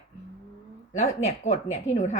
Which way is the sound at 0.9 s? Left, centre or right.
Left.